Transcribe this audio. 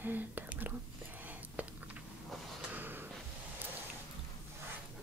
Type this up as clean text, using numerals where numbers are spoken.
A little bit.